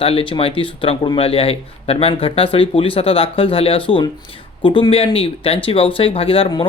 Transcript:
आल्याची माहिती सूत्रांकडून मिळाली आहे. दरम्यान घटनास्थळी पोलीस आता दाखल झाले असून कुटुंबियांनी त्यांचे व्यावसायिक भागीदार मनोज.